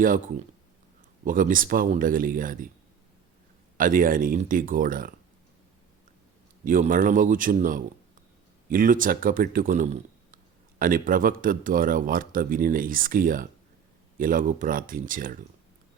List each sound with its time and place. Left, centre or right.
0.0 s speech: right
3.8 s speech: right
6.7 s speech: right